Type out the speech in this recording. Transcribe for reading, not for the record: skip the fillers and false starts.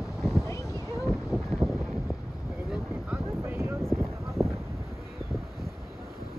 Thank you.